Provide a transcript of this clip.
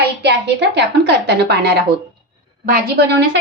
साहित्य आहे तर ते आपण करताना पाहणार आहोत. भाजी बनवण्यासाठी.